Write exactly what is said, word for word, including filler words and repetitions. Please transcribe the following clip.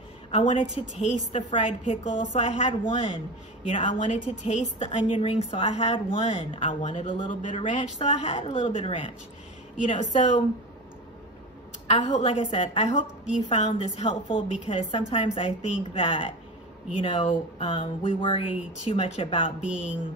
I wanted to taste the fried pickle, so I had one. You know, I wanted to taste the onion ring, so I had one. I wanted a little bit of ranch, so I had a little bit of ranch. You know, so I hope, like I said, I hope you found this helpful, because sometimes I think that, you know, um, we worry too much about being